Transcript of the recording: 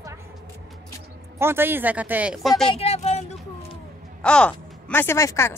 Conta aí, Zeca, até. Você vai gravando com... Ó, mas você vai ficar.